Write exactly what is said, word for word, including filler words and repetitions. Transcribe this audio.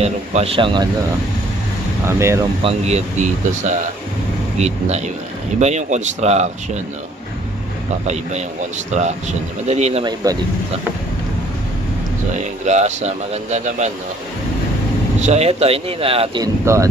Meron pa siyang ano, ah, meron pang gear dito sa gitna. Iba, iba yung construction, no? Kakaiba yung construction. Madali na maibalik to. So yung grasa, maganda naman, no? So ito, hindi natin to.